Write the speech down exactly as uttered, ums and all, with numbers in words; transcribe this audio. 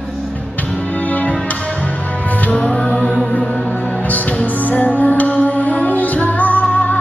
风吹散了伪装。